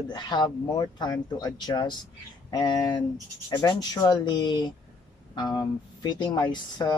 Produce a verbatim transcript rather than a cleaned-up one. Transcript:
Have more time to adjust and eventually um, fitting myself.